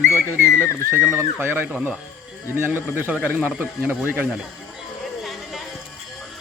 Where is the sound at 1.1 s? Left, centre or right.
Right.